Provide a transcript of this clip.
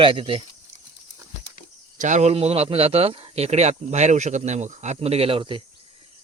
आहे तिथे. चार होलमधून आतमध्ये जातात, खेकडे आत बाहेर येऊ शकत नाही मग आतमध्ये गेल्यावरती.